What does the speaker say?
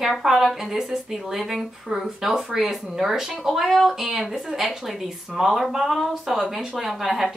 Hair product, and this is the Living Proof No Frizz Nourishing Oil, and this is actually the smaller bottle, so eventually I'm gonna have to